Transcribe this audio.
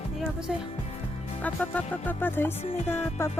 이리 와보세요. 빠빠빠빠빠빠 더 있습니다. 빠빠.